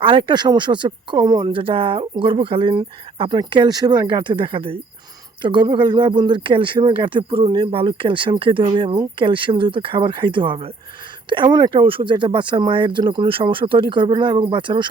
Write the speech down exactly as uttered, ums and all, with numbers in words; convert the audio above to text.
আরেকটা সমস্যা হচ্ছে কমন, যেটা গর্ভকালীন আপনার ক্যালসিয়ামের ঘাটতি দেখা দেয়। তো গর্ভকালীন মা বোনদের ক্যালসিয়ামের ঘাটতি পূরণে ভালো ক্যালসিয়াম খেতে হবে এবং ক্যালসিয়ামযুক্ত খাবার খাইতে হবে। তো এমন একটা ওষুধ যেটা বাচ্চা মায়ের জন্য কোনো সমস্যা তৈরি করবে না এবং বাচ্চারও।